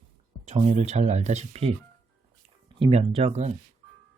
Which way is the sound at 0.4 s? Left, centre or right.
Right.